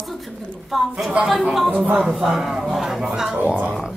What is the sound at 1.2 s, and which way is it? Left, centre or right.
Speech, right.